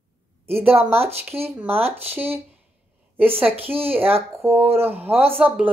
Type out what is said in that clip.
Hydramatic Matte. Esse aqui é a cor rosa.